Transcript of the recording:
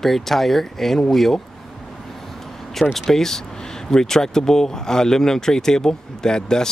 Spare tire and wheel. Trunk space, retractable aluminum tray table that does